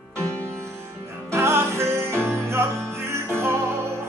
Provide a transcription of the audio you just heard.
Now I hang up, you call.